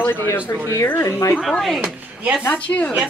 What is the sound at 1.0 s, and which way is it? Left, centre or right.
Speech, left.